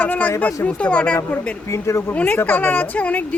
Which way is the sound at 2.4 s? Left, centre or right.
Left.